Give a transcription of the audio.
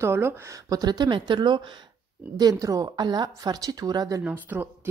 Potrete metterlo dentro alla farcitura del nostro.